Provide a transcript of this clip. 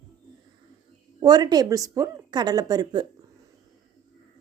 1 table spoon கடலைப்பருப்பு.